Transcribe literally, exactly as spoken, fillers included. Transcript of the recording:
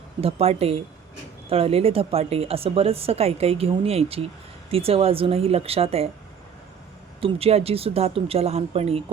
धपाटे, तळलेले धपाटे असं बरंचसं काही काही घेऊन यायची. ती चव अजूनही लक्षात आहे. तुमची आजीसुद्धा तुमच्या लहानपणी.